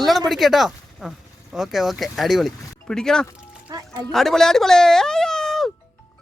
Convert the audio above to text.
നല്ലോണം പിടിക്കട്ടോ. ആ, okay okay, അടിപൊളി. പിടിക്കണം. അടിപൊളി അടിപൊളി. അയ്യോ.